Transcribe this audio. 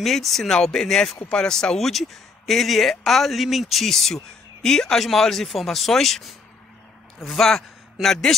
Medicinal benéfico para a saúde, ele é alimentício. E as maiores informações, vá na descrição.